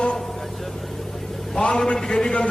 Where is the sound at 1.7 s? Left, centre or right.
Centre.